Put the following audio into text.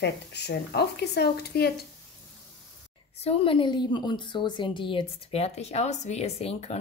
Fett schön aufgesaugt wird. So, meine Lieben, und so sehen die jetzt fertig aus. Wie ihr sehen könnt,